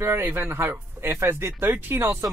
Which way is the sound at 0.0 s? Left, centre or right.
Right.